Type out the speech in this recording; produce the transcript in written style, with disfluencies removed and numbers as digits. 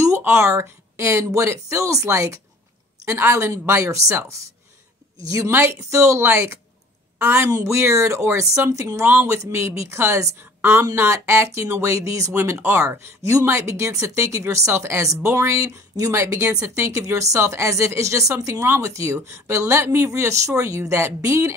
You are in what it feels like an island by yourself. You might feel like I'm weird or is something wrong with me because I'm not acting the way these women are. You might begin to think of yourself as boring. You might begin to think of yourself as if it's just something wrong with you. But let me reassure you that being